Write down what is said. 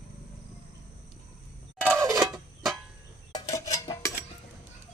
(no speech)